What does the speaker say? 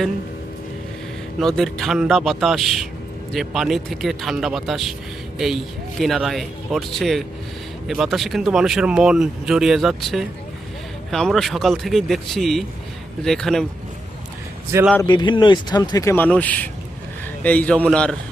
নদীর ঠান্ডা বাতাস, যে পানি থেকে ঠান্ডা বাতাস এই কিনারায় পড়ছে, এই বাতাসে কিন্তু মানুষের মন জড়িয়ে যাচ্ছে। আমরা সকাল থেকেই দেখছি যে এখানে জেলার বিভিন্ন স্থান থেকে মানুষ এই যমুনার।